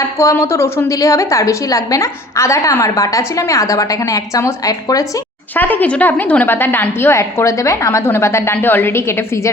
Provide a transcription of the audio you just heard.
এক কোয়া মতো রসুন দিলে হবে, তার বেশি লাগবে না। আদাটা আমার বাটা ছিল, আমি আদা বাটা এখানে 1 চামচ অ্যাড করেছি। সাথে কিছুটা আপনি ধনেপাতার ডান্টিও অ্যাড করে দেবেন। আমার ধনেপাতার ডান্টি অলরেডি কেটে ফ্রিজে।